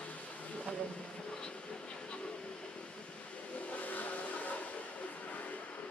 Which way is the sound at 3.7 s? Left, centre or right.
Left.